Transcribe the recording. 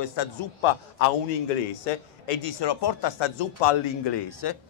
Questa zuppa a un inglese e dissero: porta sta zuppa all'inglese.